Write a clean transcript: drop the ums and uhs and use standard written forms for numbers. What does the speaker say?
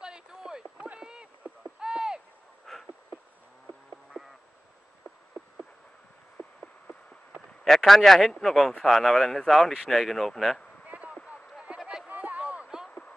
Er kann ja hinten rumfahren, aber dann ist er auch nicht schnell genug, ne?